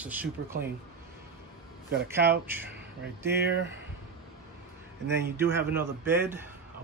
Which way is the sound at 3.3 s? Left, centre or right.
Right.